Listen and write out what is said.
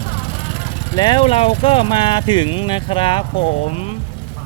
แล้วเราก็มาถึงนะครับผม